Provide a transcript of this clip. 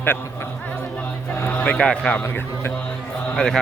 ไม่กล้าข้ามเหมือนกัน น่าจะข้าม